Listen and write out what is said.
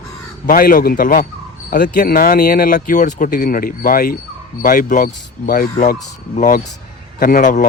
ಬಾಯ್ log ಅಂತಲ್ವಾ? ಅದಕ್ಕೆ ನಾನು ಏನೆಲ್ಲ ಕೀವರ್ಡ್ಸ್ ಕೊಟ್ಟಿದ್ದೀನಿ ನೋಡಿ. Bye, bye blogs, bye blogs, blogs, Kannada blog.